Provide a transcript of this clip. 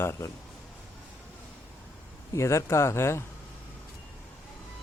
எதற்காக?